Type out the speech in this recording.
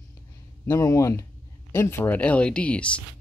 Number 1, infrared LEDs.